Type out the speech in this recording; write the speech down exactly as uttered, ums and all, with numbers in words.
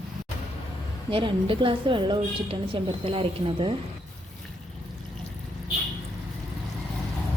ഞാൻ രണ്ട് ഗ്ലാസ് വെള്ളം ഒഴിച്ചിട്ടാണ് ചെമ്പരത്തില അരയ്ക്കുന്നത്.